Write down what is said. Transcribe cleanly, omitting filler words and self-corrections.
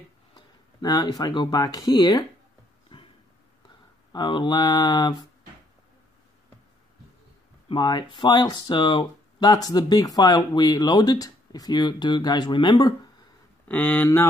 Now if I go back here, I will have my file. So that's the big file we loaded, if you do guys remember. And now